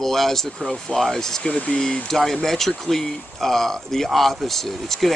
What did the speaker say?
As the crow flies, it's going to be diametrically the opposite. It's going to